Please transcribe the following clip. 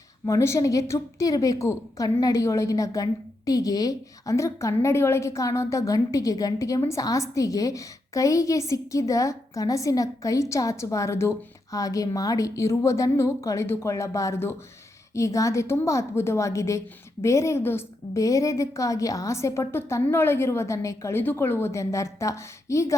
ಮನುಷ್ಯನಿಗೆ ತೃಪ್ತಿ ಇರಬೇಕು. ಕನ್ನಡಿಯೊಳಗಿನ ಗಂಟಿಗೆ, ಅಂದರೆ ಕನ್ನಡಿಯೊಳಗೆ ಕಾಣುವಂಥ ಗಂಟಿಗೆ, ಗಂಟಿಗೆ ಮೀನ್ಸ್ ಆಸ್ತಿಗೆ, ಕೈಗೆ ಸಿಕ್ಕಿದ ಕನಸಿನ ಕೈ ಚಾಚಬಾರದು. ಹಾಗೆ ಮಾಡಿ ಇರುವುದನ್ನು ಕಳೆದುಕೊಳ್ಳಬಾರದು. ಈ ಗಾದೆ ತುಂಬ ಅದ್ಭುತವಾಗಿದೆ. ಬೇರೆದಕ್ಕಾಗಿ ಆಸೆಪಟ್ಟು ತನ್ನೊಳಗಿರುವುದನ್ನೇ ಕಳೆದುಕೊಳ್ಳುವುದೆಂದರ್ಥ. ಈ.